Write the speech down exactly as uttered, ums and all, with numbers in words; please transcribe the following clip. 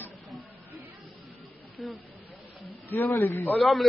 Tu vas à l'église. L'homme.